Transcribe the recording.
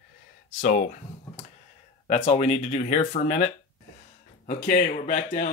So that's all we need to do here for a minute. Okay, we're back down.